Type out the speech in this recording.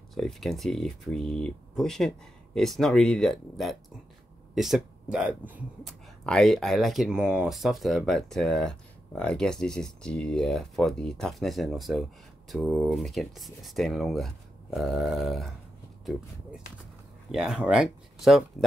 So if you can see, if we push it, it's not really that it's a, I like it more softer, but I guess this is the for the toughness and also to make it stand longer. Yeah, all right. So.